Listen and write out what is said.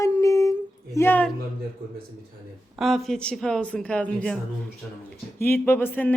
Annem. Yar. Allah'ım dert görmesin bir tane. Afiyet şifa olsun Kazımcan. Efsane olmuş canımın içi. Yiğit baba sen.